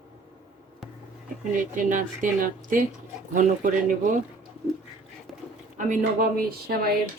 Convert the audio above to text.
এখন এটা নাড়তে নাড়তে ঘন করে নেব। আমি নবাবী সেমাইয়ের।